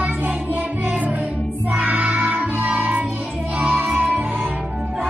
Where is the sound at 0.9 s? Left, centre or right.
Right.